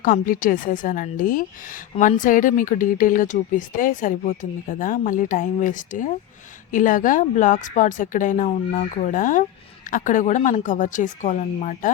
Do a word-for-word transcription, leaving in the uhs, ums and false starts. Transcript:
Complete చేసేసానండి. One side మీకు డీటెయిల్గా చూపిస్తే సరిపోతుంది కదా, మళ్ళీ టైం వేస్ట్. ఇలాగా బ్లాక్ స్పాట్స్ ఎక్కడైనా ఉన్నా కూడా అక్కడ కూడా మనం కవర్ చేసుకోవాలన్నమాట.